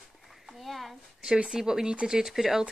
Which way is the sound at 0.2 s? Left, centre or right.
Centre.